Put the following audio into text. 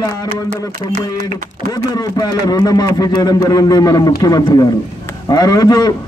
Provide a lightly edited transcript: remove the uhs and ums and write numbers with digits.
697 కోట్ల రూపాయల రుణమాఫీ చేయడం జరిగింది మన ముఖ్యమంత్రి గారు. ఆ రోజు.